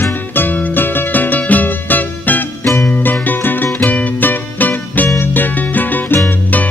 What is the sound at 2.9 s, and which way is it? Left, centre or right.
Music, left.